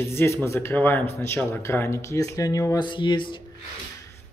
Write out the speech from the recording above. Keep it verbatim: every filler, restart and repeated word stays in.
Здесь мы закрываем сначала краники, если они у вас есть.